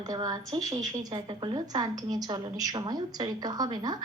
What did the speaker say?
দেওয়া আছে সেই সেই জায়গাগুলো চান্টিং এ চলনের সময় উচ্চারিত হবে না।